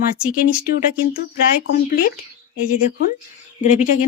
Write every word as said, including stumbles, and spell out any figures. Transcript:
আমার চিকেন স্টিউটা কিন্তু প্রায় কমপ্লিট। এই যে দেখুন, গ্রেভিটা।